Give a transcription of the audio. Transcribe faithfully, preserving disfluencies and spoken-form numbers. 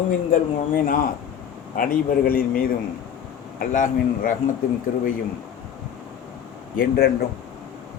மூமின்கள் முஃமினாத் அனைவர்களின் மீதும் அல்லாஹ்வின் ரஹ்மத்தும் கிருபையும் என்றென்றும்.